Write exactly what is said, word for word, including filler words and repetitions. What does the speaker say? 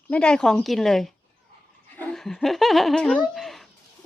ไม่ได้ของกินเลย